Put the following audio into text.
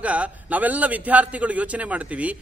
ನಾವೆಲ್ಲ ವಿದ್ಯಾರ್ಥಿಗಳು ಯೋಚನೆ ಮಾಡ್ತೀವಿ.